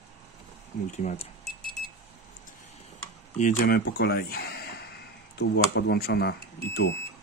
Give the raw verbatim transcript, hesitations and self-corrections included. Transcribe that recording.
Multimetr. Jedziemy po kolei. Tu była podłączona i tu.